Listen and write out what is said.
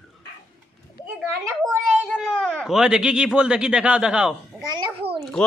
গাঁদা ফুল এইগুলো। কই দেখি কি ফুল, দেখি দেখাও দেখাও। গাঁদা ফুল।